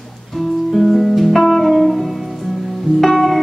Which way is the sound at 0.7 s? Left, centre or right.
Centre.